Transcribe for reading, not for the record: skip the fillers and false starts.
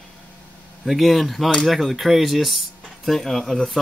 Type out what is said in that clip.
Again, not exactly the craziest thing of the